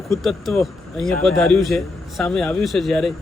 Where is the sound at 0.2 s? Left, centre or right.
Centre.